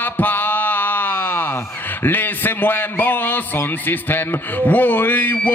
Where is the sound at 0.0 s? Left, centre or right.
Left.